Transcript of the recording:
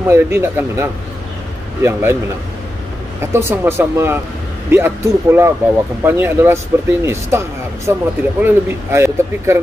Mahyeldi tidak akan menang, yang lain menang. Atau sama-sama diatur pola bahwa kampanye adalah seperti ini, start sama, tidak boleh lebih. Tetapi karena